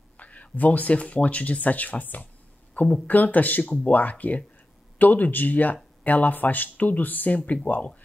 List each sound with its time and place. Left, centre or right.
0.2 s speech: left